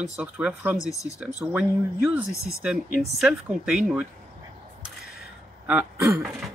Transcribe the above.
Software from this system. So when you use this system in self-contained mode,